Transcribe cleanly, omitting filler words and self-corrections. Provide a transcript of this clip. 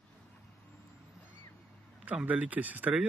Там вдалеке Сестрорецк.